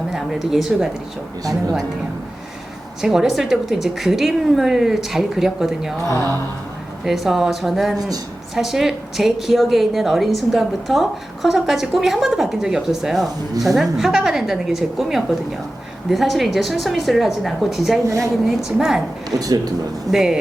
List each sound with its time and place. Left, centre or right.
0.1 s a woman's voice: centre
3.0 s a woman's voice: centre
7.0 s a woman's voice: centre
19.3 s speech: right
20.1 s speech: centre